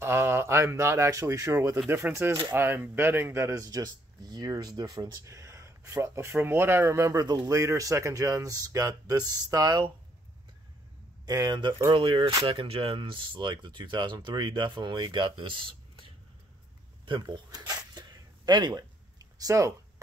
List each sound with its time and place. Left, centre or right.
0.0 s a man's voice: right
1.9 s speech: right
11.2 s speech: right
11.9 s speech: right
17.6 s zipper: right